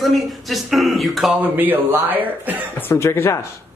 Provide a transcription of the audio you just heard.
Let me just... You calling me a liar? That's from Drake and Josh.